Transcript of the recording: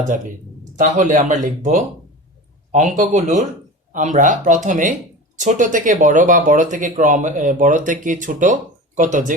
যাবে। তাহলে আমরা লিখব অঙ্কগুলোর আমরা প্রথমে ছোট থেকে বড় বা বড় থেকে ক্রম, বড় থেকে ছোট কত, যে।